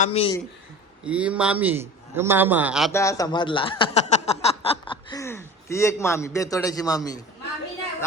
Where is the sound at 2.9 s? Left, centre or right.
Centre.